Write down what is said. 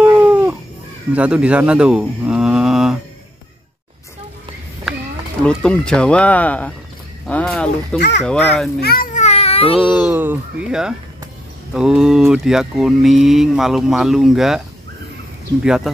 Yang satu di sana tuh. Lutung Jawa. Ah, lutung Jawa ini. Tuh, iya. Tuh, dia kuning, malu-malu enggak. Di atas.